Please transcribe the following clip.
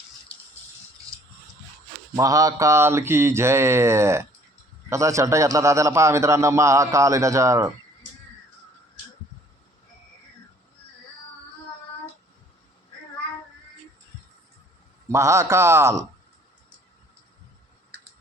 महाकाल की जय. कसा शर्ट घेतला दादाला पहा मित्रांनो, महाकाल आहे त्याच्यावर. महाकाल.